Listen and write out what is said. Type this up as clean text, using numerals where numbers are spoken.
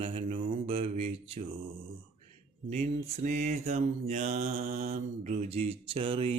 അനുഭവിച്ചു, നിൻ സ്നേഹം ഞാൻ രുചിച്ചറി.